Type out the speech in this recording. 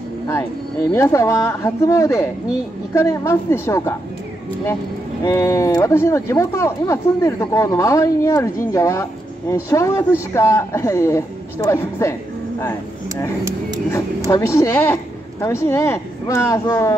はい、皆さんは初詣に行かれますでしょうかね。私の地元、今住んでるところの周りにある神社は、正月しか、人がいません。はい、寂しいね、寂しいね。まあそう。